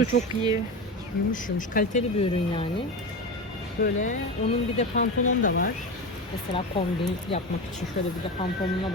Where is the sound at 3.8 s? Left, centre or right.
Left.